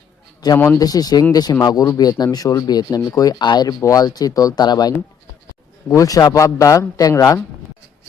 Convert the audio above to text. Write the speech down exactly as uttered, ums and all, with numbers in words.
যেমন দেশি শিং, দেশি মাগুর, ভিয়েতনামি শোল, ভিয়েতনামি কই, আয়ের, বোয়াল, চিতল, তারাবাইন, গুলশা, পাবদা, ট্যাংরা।